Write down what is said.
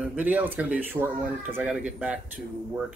Video. It's going to be a short one because I got to get back to work.